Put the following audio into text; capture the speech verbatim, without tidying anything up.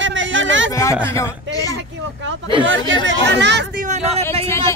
Me dio lástima. Te hubieras equivocado porque me dio lástima, no le pegué más.